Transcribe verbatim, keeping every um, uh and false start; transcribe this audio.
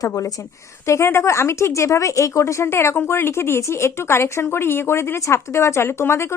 বলেছেন। তো এখানে দেখো, আমি ঠিক যেভাবে এই কোটেশনটা এরকম করে লিখে দিয়েছি, একটু কারেকশন করে ইয়ে করে দিলে ছাপতে দেওয়া চলে। তোমাদেরকে।